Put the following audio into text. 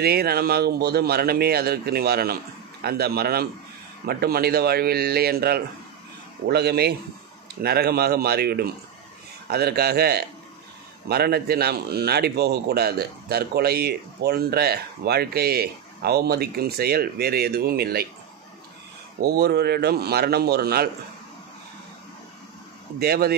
ரணமாகும் போது மரணமே அதற்கு நிவாரணம். அந்த மரணம் மட்டும் மனித வாழ்வில் இல்லை என்றால் உலகமே நரகமாக மாறிவிடும். அதற்காக மரணத்தை நாம் நாடி போகக்கூடாது. தற்கொலை போன்ற வாழ்க்கையை அவமதிக்கும் செயல் வேறு எதுவும் இல்லை. ஒவ்வொருவரிடம் மரணம் ஒரு நாள் தேவதை.